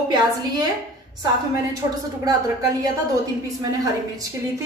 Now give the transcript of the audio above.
प्याज लिए, साथ में मैंने छोटा सा टुकड़ा अदरक का लिया था, 2-3 पीस मैंने हरी मिर्च के लिए थे।